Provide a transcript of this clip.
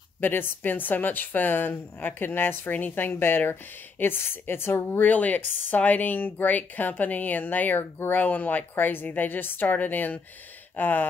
But it's been so much fun. I couldn't ask for anything better. It's a really exciting, great company, and they are growing like crazy. They just started in